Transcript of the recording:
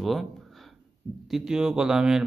তৃতীয় কলামের।